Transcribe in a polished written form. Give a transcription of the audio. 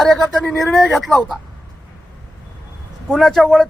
कार्यकर्त्यांनी निर्णय घेतला होता, कुणाच्या.